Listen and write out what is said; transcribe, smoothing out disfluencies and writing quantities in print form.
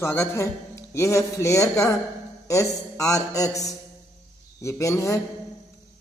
स्वागत है। ये है फ्लेयर का SRX, ये पेन है।